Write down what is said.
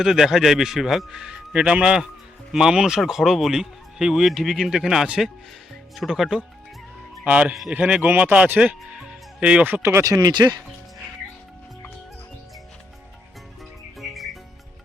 তো দেখা যায় বেশিরভাগ। এটা আমরা মা মনসার ঘরও বলি। সেই উইয়ের ঢিবি কিন্তু এখানে আছে ছোটোখাটো। আর এখানে গোমাতা আছে এই অশ্বত্থ গাছের নিচে।